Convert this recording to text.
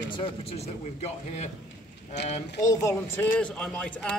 Interpreters that we've got here, all volunteers, I might add.